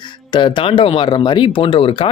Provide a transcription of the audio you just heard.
தாண்டவம் ஆடுற மாதிரி போன்ற ஒரு.